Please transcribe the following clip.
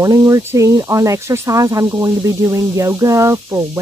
Morning routine on exercise, I'm going to be doing yoga for